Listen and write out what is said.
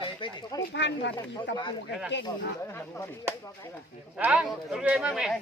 ผู้พันว่าตีตะปูก็เก่งเนาะ ดัง เอาเลื่อยมาแม่